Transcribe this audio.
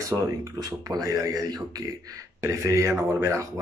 Incluso Paul Aguilar ya dijo que prefería no volver a jugar.